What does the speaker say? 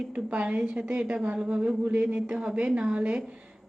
একটু পানির সাথে এটা ভালোভাবে গুলিয়ে নিতে হবে, নাহলে